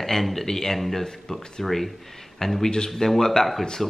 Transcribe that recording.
End at the end of book 3, and we just then work backwards. So